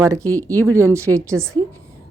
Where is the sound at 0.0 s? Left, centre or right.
Centre.